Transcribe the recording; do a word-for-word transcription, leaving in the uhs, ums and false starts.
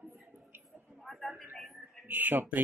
Shopping.